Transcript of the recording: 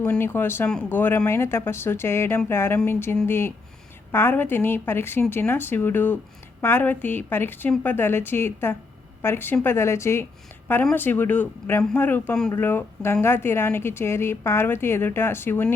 శివుని కోసం ఘోరమైన తపస్సు చేయడం ప్రారంభించింది. పార్వతిని పరీక్షించిన శివుడు. పార్వతి పరీక్షింపదలచి పరమశివుడు బ్రహ్మరూపంలో గంగా తీరానికి చేరి పార్వతి ఎదుట శివుని.